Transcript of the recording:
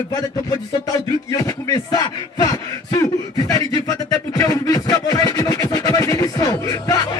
Levada, então pode soltar o drink e eu vou começar. Faço freestyle de fato, até porque o bicho tá bola, ele não quer soltar, mas ele solta.